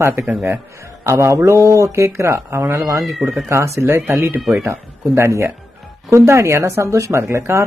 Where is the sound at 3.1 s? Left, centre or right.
Centre.